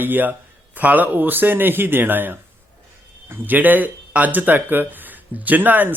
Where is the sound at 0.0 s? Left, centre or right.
Right.